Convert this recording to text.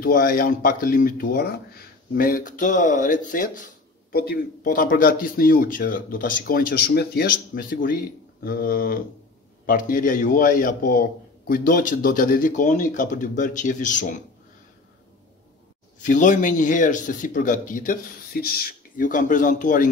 Tuaja janë pak të limituara, me këtë recetë po ta përgatisni ju që do ta shikoni që është shumë e thjeshtë, me siguri partnerja juaj apo kujtdo që do t'ja dedikoni ka për t'ju bërë qefi shumë. Filloj menjëherë se si përgatitet, siç ju kam prezantuar.